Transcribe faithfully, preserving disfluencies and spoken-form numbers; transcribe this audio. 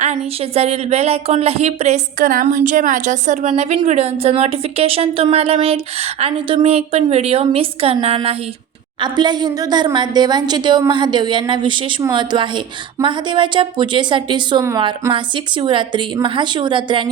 आणि शेजारील bell आयकॉनलाही press करा, म्हणजे माझ्या सर्व नवीन व्हिडिओंचं नोटिफिकेशन तुम्हाला मिळेल आणि तुम्ही एक पण व्हिडिओ मिस करणार नाही. आपल्या हिंदू धर्मात देवांचे देव महादेव यांना विशेष महत्त्व आहे. महादेवाच्या पूजेसाठी सोमवार, मासिक शिवरात्री, महाशिवरात्री आणि.